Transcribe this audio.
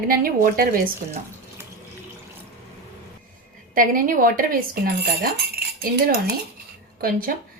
తగినన్ని వాటర్ వేసుకుందాం. తగినన్ని వాటర్ వేసుకున్నాం కదా, ఇందులోనే కొంచెం